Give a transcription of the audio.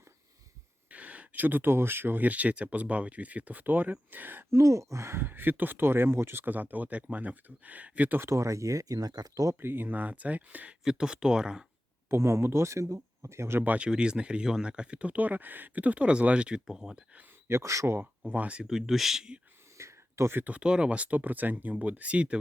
Щодо того, що гірчиця позбавить від фітофтори. Ну, фітофтора, я вам хочу сказати, от як в мене фітофтора є і на картоплі, і на цей. Фітофтора, по моєму досвіду, от я вже бачив в різних регіонах, яка фітофтора. Фітофтора залежить від погоди. Якщо у вас ідуть дощі, то фітофтора у вас 100% буде. Сійте.